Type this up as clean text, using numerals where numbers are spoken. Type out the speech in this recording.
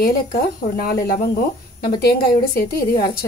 ஏலக்காய், ஒரு 4 லவங்கம் நம்ம தேங்காயோடு சேர்த்து இதையும் அரைச்சி.